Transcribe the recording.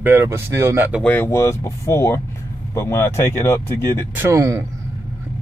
Better, but still not the way it was before. But when I take it up to get it tuned,